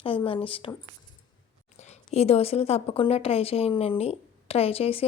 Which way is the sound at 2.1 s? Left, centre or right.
Left.